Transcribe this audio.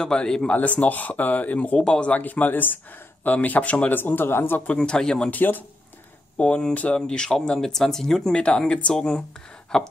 Weil eben alles noch im Rohbau, sage ich mal, ist. Ich habe schon mal das untere Ansaugbrückenteil hier montiert und die Schrauben werden mit 20 Newtonmeter angezogen. Habe